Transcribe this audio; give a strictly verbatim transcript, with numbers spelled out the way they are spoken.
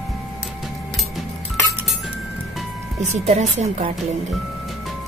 इसी तरह से हम काट लेंगे।